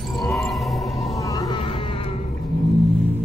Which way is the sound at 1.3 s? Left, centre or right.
Centre.